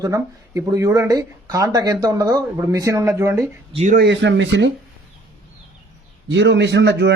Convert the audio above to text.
ఇప్పుడు చూడండి కాంటాక్ట్ ఎంత ఉన్నదో. ఇప్పుడు మిషన్ ఉన్నది చూడండి, జీరో చేసిన machine, zero machine ఉన్నది చూడండి.